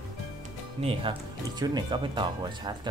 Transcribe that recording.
นี่ครับ อีกชุดหนึ่งก็ไปต่อหัวชาร์จ